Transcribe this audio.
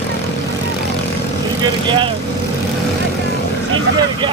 She's gonna get her. She's gonna get